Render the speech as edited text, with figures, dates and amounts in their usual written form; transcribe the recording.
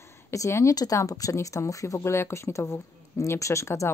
Wiecie, ja nie czytałam poprzednich tomów i w ogóle jakoś mi to nie przeszkadzało.